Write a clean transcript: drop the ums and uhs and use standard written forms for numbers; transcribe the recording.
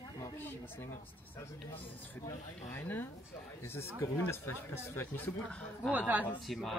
Mal, ob ich hier was Längeres teste. Das ist für die Beine. Das ist grün, das passt vielleicht nicht so gut. Oh, das ist Optimal.